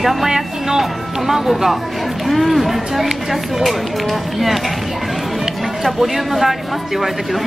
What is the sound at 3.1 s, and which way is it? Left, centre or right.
Speech, centre.